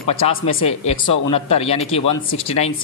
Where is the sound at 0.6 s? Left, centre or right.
Centre.